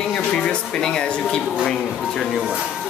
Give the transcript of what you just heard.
Your previous spinning as you keep going with your new one.